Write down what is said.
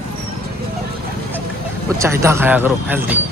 ओह् चाहिदा खाया करो हेल्दी।